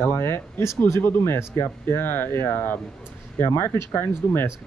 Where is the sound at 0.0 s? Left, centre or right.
Left.